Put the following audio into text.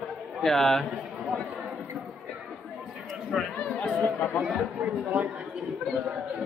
Yeah.